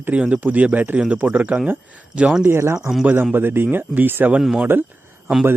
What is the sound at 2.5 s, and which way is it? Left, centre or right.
Speech, right.